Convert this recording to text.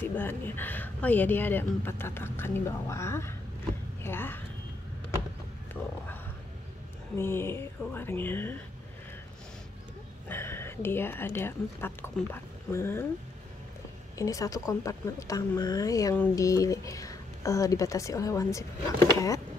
Bahannya. Oh iya, dia ada 4 tatakan di bawah ya. Tuh, ini luarnya. Nah, dia ada 4 kompartemen. Ini satu kompartemen utama yang dibatasi oleh one zip pocket.